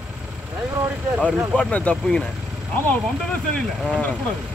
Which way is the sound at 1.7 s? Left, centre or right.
Left.